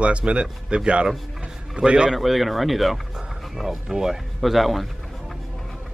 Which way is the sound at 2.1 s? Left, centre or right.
Centre.